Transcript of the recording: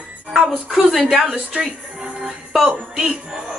I was cruising down the street, 4 deep.